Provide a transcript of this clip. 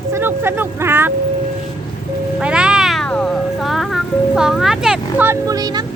สนุกสนุกนะครับ ไปแล้ว257ธนบุรีน้ำ